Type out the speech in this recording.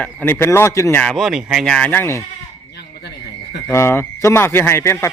อันนี้เพิ่นรอกินหญ้าบ่นี่ให้หญ้ายังนี่ ยังไม่ทันได้ให้ เออส่วนมากสิให้เป็นประ